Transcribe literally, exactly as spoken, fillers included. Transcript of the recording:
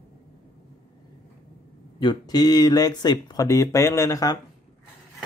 หยุดที่เลขสิบพอดีเป๊ะเลยนะครับ